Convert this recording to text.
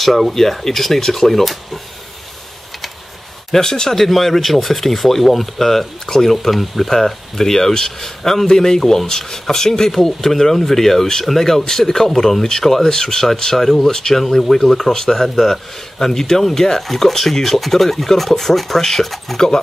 So yeah, it just needs a clean up. Now, since I did my original 1541 clean up and repair videos, and the Amiga ones, I've seen people doing their own videos, and they go, they stick the cotton bud on, and they just go like this from side to side. Oh, let's gently wiggle across the head there. And you don't get, you've got to use, you've got to put pressure. You've got that.